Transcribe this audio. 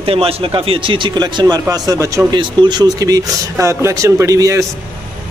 हैं माशाल्लाह काफ़ी अच्छी अच्छी कलेक्शन हमारे पास बच्चों के स्कूल शूज़ की भी कलेक्शन पड़ी हुई है।